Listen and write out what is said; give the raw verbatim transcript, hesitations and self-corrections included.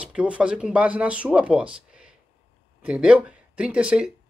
Porque eu vou fazer com base na sua posse. Entendeu? trinta e seis,